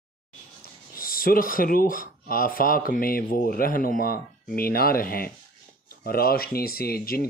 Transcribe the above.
सुर्ख रूह आफाक में वो रहनुमा मीनार हैं, रोशनी से जिन।